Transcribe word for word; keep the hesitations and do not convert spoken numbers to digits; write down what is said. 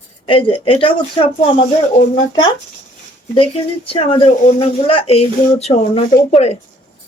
এই যে এটা হচ্ছে আপু আমাদের ওড়নাটা, দেখে নিচ্ছে আমাদের ওড়নাগুলা। এই যে হচ্ছে ওড়নাটা উপরে।